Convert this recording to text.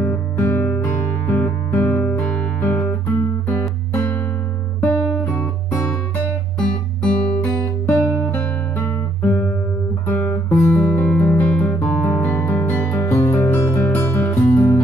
(no speech)